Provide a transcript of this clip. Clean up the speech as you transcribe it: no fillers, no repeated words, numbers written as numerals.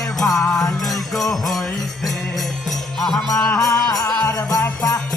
ভালোই গো হইছে আমার বাসা।